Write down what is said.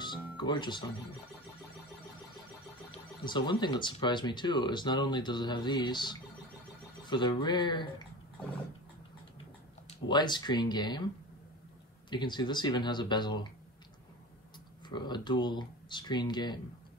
Gorgeous on here. And so one thing that surprised me too is not only does it have these, for the rare widescreen game, you can see this even has a bezel for a dual screen game.